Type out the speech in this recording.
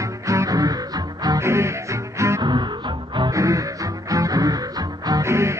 (no speech)